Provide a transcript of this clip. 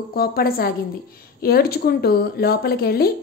కోప్పడసాగింది. ఏడ్చుకుంటూ లోపలికెళ్ళి.